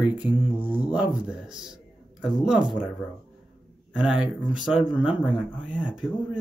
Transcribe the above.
Freaking love this. I love what I wrote. And I started remembering, like, oh yeah, people really